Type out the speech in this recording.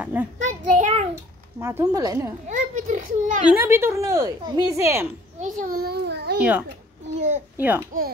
माथो होनबालाय नो इनो बेदर नै मेजेम। इयो इयो।